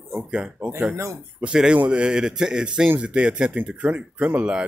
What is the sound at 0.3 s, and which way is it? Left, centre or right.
Speech, centre.